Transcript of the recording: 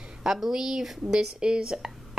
I believe this is